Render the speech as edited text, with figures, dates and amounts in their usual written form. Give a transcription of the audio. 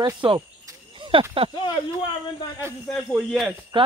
Rest up. Some of you haven't done exercise for years.